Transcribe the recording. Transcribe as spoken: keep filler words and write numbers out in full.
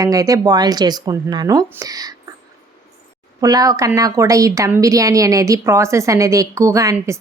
అయితే బాయిల్ చేసుకుంటున్నాను. పులావ్ కన్నా కూడా ఈ దమ్ బిర్యానీ అనేది ప్రాసెస్ అనేది ఎక్కువగా అనిపిస్తుంది.